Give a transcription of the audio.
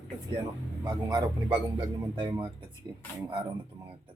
Katatski, ano, bagong araw, panibagong vlog naman tayo mga Katatski. Ngayong araw na to mga.